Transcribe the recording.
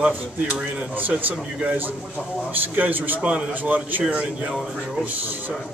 Left the arena and said something to you guys, and you guys responded. There's a lot of cheering and yelling in there. What was said?